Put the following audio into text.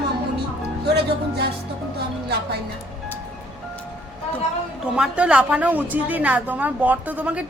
মামুনি, তোরা যখন যাস তখন তো আমি লাফাই না। তোমার তো লাফানো উচিতই না, তোমার বর তো তোমাকে।